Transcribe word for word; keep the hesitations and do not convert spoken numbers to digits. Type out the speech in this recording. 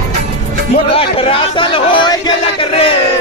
मोर अठारह साल हो गेलक रे।